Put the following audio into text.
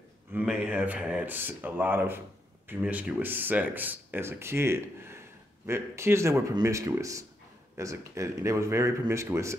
May have had a lot of promiscuous sex as a kid. Kids that were promiscuous, they were very promiscuous.